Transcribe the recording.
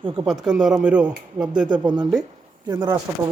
ఈ యొక్క పథకం ద్వారా మీరు లబ్ధి అయితే పొందండి. కేంద్ర రాష్ట్ర ప్రభుత్వం.